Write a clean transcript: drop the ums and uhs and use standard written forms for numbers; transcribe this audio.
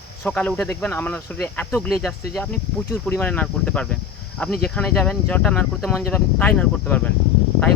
সকালে উঠে দেখবেন আপনার শরীরে এত গ্লেজ আসছে যে আপনি প্রচুর পরিমাণে নাড় করতে পারবেন। আপনি যেখানে যাবেন, যটা নাড় করতে মন যাবে আপনি তাই নাড় করতে পারবেন। তাই।